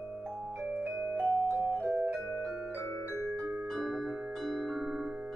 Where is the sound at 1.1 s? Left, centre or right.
Right.